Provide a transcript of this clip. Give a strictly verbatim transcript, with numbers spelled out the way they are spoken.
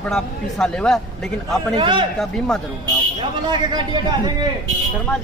अपना पैसा लेवा, लेकिन अपनी जमीन का बीमा जरूर कराओ।